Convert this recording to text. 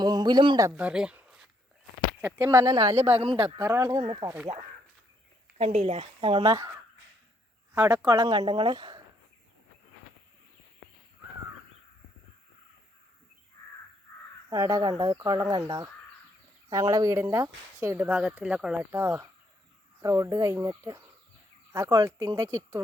മുമ്പിലും ഡബ്ബർ. സത്യം പറഞ്ഞാൽ നാല് ഭാഗം ഡബ്ബറാണ് എന്ന് പറയാം. കണ്ടില്ലേ ഞങ്ങള അവിടെ കുളം കണ്ടങ്ങൾ? അവിടെ കണ്ടോ കുളം കണ്ടോ? ഞങ്ങളെ വീടിന്റെ സൈഡ് ഭാഗത്തുള്ള കുളം കേട്ടോ. റോഡ് കഴിഞ്ഞിട്ട് ആ കുളത്തിന്റെ ചുറ്റും.